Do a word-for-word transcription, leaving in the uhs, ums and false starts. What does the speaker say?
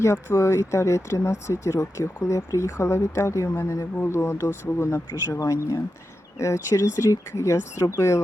Я в Італії тринадцять років. Коли я приїхала в Італію, у мене не було дозволу на проживання. Е, Через рік я зробила.